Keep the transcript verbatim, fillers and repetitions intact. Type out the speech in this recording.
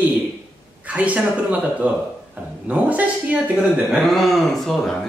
会社の車だとあの納車式になってくるんだよね。うん、そうだね。